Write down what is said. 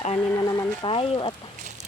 Ani na naman tayo at